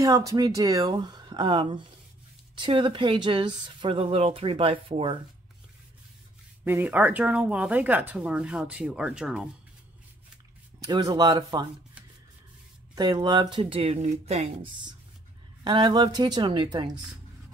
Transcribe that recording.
Helped me do two of the pages for the little 3x4 mini art journal while they got to learn how to art journal. It was a lot of fun. They love to do new things, and I love teaching them new things.